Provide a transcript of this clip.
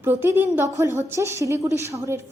প্রতিদিন দখল হচ্ছে শিলিগুড়ি শহরের।